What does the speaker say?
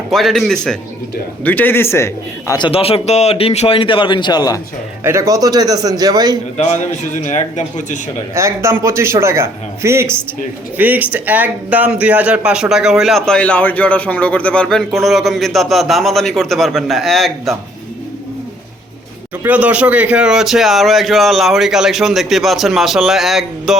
কয়টা ডিম দিছে? দুইটা। দুইটাই দিছে। আচ্ছা, দর্শক তো ডিম সহ নিতে পারবে ইনশাআল্লাহ। এটা কত চাইতেছেন যে ভাই? দামাদামি সুযোগ নেই, একদম 2500 টাকা। একদম 2500 টাকা। হ্যাঁ। Fixed? Fixed. Fixed একদম 2500 টাকা হইলে আপনার এই লাহোর জোড়াটা সংগ্রহ করতে পারবেন। কোনো রকম কিন্তু আপনারা দামাদামি করতে পারবেন না, একদম। সুপ্রিয় দর্শক, এখানে রয়েছে আরো এক জোড়া লাহোরি কালেকশন, দেখতেই পাচ্ছেন মাশাআল্লাহ একদম।